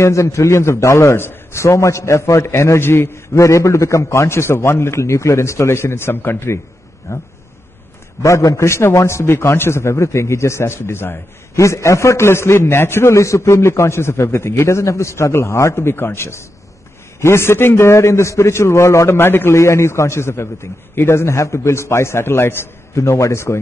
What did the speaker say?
And trillions of dollars, so much effort, energy, we are able to become conscious of one little nuclear installation in some country. Yeah? But when Krishna wants to be conscious of everything, he just has to desire. He is effortlessly, naturally, supremely conscious of everything. He doesn't have to struggle hard to be conscious. He is sitting there in the spiritual world automatically and he is conscious of everything. He doesn't have to build spy satellites to know what is going